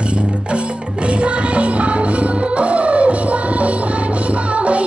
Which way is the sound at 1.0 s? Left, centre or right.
Right.